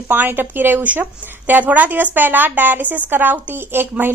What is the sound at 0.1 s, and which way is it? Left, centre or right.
A woman's voice, right.